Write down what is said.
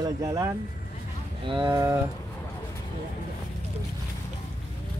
Jalan-jalan.